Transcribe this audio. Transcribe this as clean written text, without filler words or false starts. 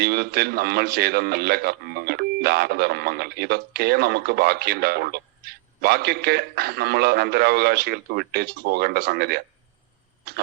ജീവിതത്തിൽ നമ്മൾ ചെയ്ത നല്ല കർമ്മങ്ങൾ, ദാനധർമ്മങ്ങൾ, ഇതൊക്കെ നമുക്ക് ബാക്കിയുണ്ടാവുള്ളൂ. ബാക്കിയൊക്കെ നമ്മൾ അനന്തരാവകാശികൾക്ക് വിട്ടേച്ച് പോകേണ്ട സംഗതിയാണ്.